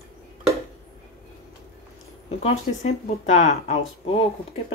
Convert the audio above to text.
Eu gosto de sempre botar aos poucos, porque